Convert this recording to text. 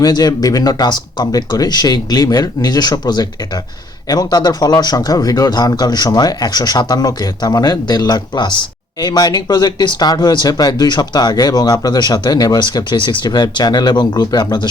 যে বিভিন্ন task complete করি, সেই গ্লিমের নিজস্ব প্রজেক্ট এটা এবং তাদের ফলোয়ার সংখ্যা ভিডিও ধারণকালীন সময় 157K, তার মানে 1.5 লাখ প্লাস। এই মাইনিং প্রজেক্টটি স্টার্ট হয়েছে প্রায় 2 সপ্তাহ আগে এবং আপনাদের সাথে নেভারস্কেপ 365 চ্যানেল এবং গ্রুপে আপনাদের